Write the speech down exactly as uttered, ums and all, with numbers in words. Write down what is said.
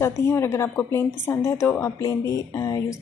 जाती हैं और अगर आपको प्लेन पसंद है तो आप प्लेन भी यूज़।